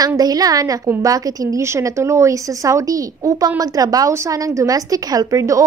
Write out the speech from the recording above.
Ang dahilan kung bakit hindi siya natuloy sa Saudi upang magtrabaho sanang domestic helper doon.